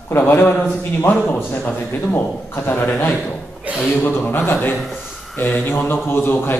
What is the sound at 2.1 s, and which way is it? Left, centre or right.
A man's voice, left.